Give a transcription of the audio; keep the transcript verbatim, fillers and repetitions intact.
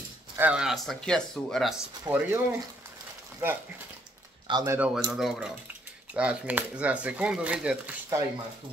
Evo, ja sam kesu rasporio, da, ali ne dovoljno dobro. Znači mi za sekundu vidjet šta ima tu.